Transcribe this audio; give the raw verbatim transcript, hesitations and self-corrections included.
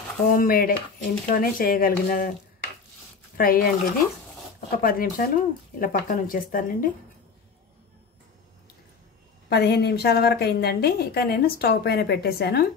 Home May Day, ఇంట్లోనే చేయగలిగిన fry అండి ఇది. ఒక పది నిమిషాలు ఇలా పక్కన ఉంచేస్తానండి. పదిహేను నిమిషాల వరకు అయిందండి. ఇక నేను స్టవ్ పైన పెట్టేశాను.